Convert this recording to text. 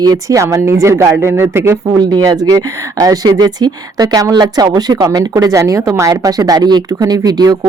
দিয়েছি, আমার নিজের গার্ডেনের থেকে ফুল নিয়ে আজকে সেজেছি। তো কেমন লাগছে অবশ্যই কমেন্ট করে জানিও। তো মায়ের পাশে দাঁড়িয়ে একটুখানি ভিডিও।